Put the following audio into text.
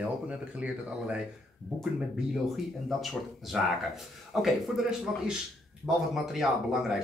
Helpen, heb ik geleerd uit allerlei boeken met biologie en dat soort zaken. Oké, voor de rest, wat is behalve het materiaal belangrijk?